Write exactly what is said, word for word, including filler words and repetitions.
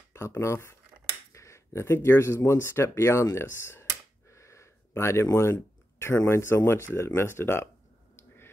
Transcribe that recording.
popping off. And I think yours is one step beyond this. But I didn't want to turn mine so much that it messed it up.